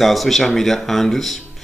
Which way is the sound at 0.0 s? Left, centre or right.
Centre.